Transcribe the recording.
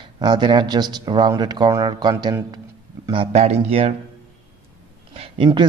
Then adjust rounded corner, content, padding here. Increase.